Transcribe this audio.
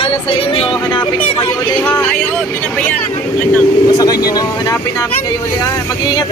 Sa inyo, hanapin ko kayo uli ha. Ay, oo, binabayaran ko yung anak. O sa kanya na. Hanapin namin kayo uli ha. Mag-iingat.